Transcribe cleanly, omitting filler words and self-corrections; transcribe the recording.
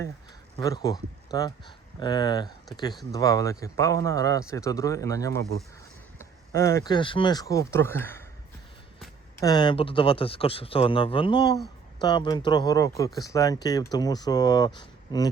Вверху. Та? Таких два великих пагона, раз і то другий, і на ньому був. Кишмишку трохи буду давати скорше всього на вино, та, бо він трохи року кисленький, тому що.